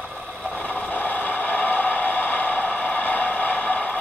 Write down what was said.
(no speech)